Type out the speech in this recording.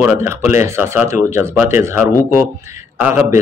پورہ تھے خپل احساسات او جذبات اظہار ووکو اغه۔